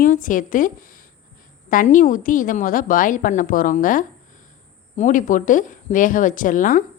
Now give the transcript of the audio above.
சேர்த்து தண்ணி ஊற்றி இதை மொதல் பாயில் பண்ண போகிறோங்க. மூடி போட்டு வேக வச்சிடலாம்.